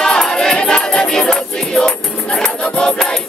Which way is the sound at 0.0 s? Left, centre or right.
Centre.